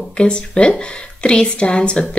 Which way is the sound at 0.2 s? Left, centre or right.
Centre.